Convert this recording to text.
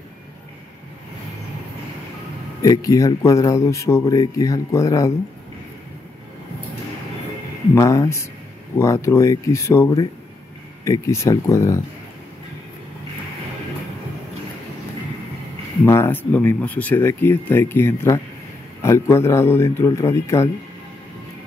X al cuadrado sobre x al cuadrado más 4x sobre x al cuadrado. Más, lo mismo sucede aquí, esta x entra al cuadrado dentro del radical.